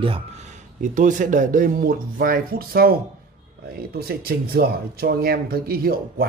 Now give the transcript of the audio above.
Điểm thì tôi sẽ để đây một vài phút sau. Đấy, tôi sẽ chỉnh sửa cho anh em thấy cái hiệu quả.